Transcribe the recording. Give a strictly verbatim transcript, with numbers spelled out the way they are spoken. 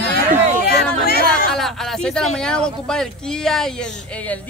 De la mañana, a, la, a las seis de la mañana voy a ocupar el Kia y el, el, el